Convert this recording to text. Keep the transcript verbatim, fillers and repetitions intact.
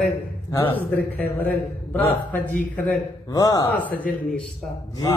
हाँ। दूध रखे वरग, ब्रात फजी खरग। वाह। आ सजल निश्ता। जी।